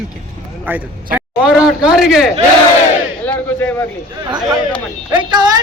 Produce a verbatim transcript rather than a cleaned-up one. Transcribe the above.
ಆಯ್ತು. ಹೋರಾಟಗಾರಿಗೆ ಎಲ್ಲರಿಗೂ ಜಯವಾಗ್ಲಿ.